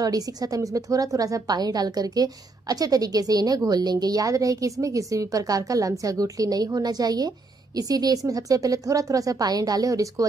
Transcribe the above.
और इसी के साथ हम इसमें थोड़ा थोड़ा सा पानी डाल करके अच्छे तरीके से इन्हें घोल लेंगे। याद रहे कि इसमें किसी भी प्रकार का लम्स या गुठली नहीं होना चाहिए, इसीलिए इसमें सबसे पहले थोड़ा थोड़ा सा पानी डालें और इसको।